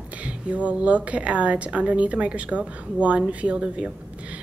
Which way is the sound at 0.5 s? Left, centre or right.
Right.